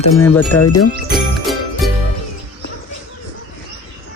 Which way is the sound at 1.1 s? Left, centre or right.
Centre.